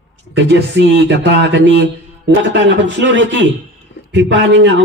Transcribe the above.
Ka jersey kata kane, nga kata nga pynshlur ïa ki. Phi pan ïa nga,